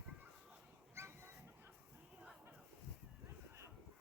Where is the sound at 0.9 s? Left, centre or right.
Right.